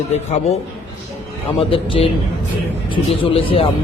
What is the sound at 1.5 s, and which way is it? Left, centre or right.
Speech, left.